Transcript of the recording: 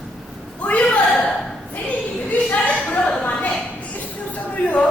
Uyumadım. Senin gibi düşlerde kuramadım anne. İstiyorsan uyu.